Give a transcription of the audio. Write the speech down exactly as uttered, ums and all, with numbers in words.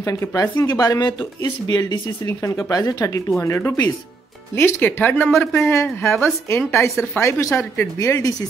Fan के pricing के बारे में तो इस B L D C ceiling fan का प्राइस है thirty two hundred rupees. List के थर्ड नंबर पे है Havells Enticer five star rated B L D C.